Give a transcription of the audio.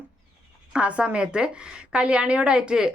ആ സമയത്ത് കല്യാണിയോടായിട്ട്